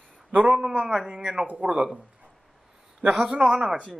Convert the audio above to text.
泥沼が人間の心だと思ってる。で、蓮の花が真。